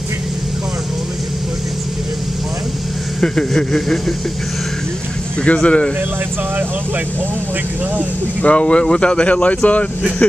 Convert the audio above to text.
Car rolling is fucking scary, man. Because of the headlights on, I was like, oh my god. Oh, without the headlights on?